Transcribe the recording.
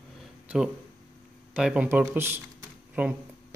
To type on purpose from.